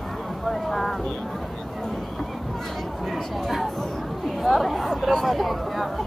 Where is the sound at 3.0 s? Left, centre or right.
Centre.